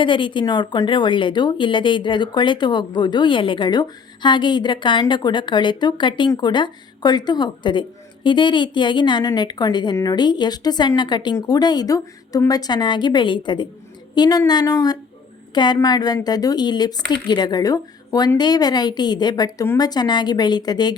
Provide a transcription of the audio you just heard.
ರೀತಿ ನೋಡಿಕೊಂಡ್ರೆ ಒಳ್ಳೆಯದು, ಇಲ್ಲದೇ ಇದ್ದರೆ ಅದು ಕೊಳೆತು ಹೋಗ್ಬೋದು ಎಲೆಗಳು. ಹಾಗೆ ಇದರ ಕಾಂಡ ಕೂಡ ಕೊಳೆತು ಕಟಿಂಗ್ ಕೂಡ ಕೊಳೆತು ಹೋಗ್ತದೆ. ಇದೇ ರೀತಿಯಾಗಿ ನಾನು ನೆಟ್ಕೊಂಡಿದ್ದೇನೆ ನೋಡಿ, ಎಷ್ಟು ಸಣ್ಣ ಕಟಿಂಗ್ ಕೂಡ ಇದು ತುಂಬ ಚೆನ್ನಾಗಿ ಬೆಳೀತದೆ. ಇನ್ನೊಂದು ನಾನು ಕೇರ್ ಮಾಡುವಂಥದ್ದು ಈ ಲಿಪ್ಸ್ಟಿಕ್ ಗಿಡಗಳು. ಒಂದೇ ವೆರೈಟಿ ಇದೆ, ಬಟ್ ತುಂಬ ಚೆನ್ನಾಗಿ ಬೆಳೀತದೆ.